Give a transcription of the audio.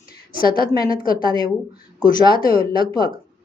સતત મહેનત કરતા રહેવું. ગુજરાત લગભગ.